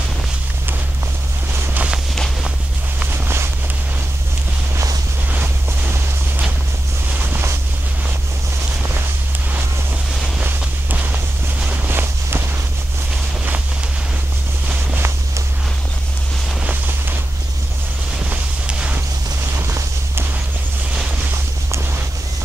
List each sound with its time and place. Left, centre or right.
1.5 s a sound: right
2.1 s walk: centre
3.1 s a sound: right
5.3 s boat: right
10.4 s walk: right
18.2 s walk: centre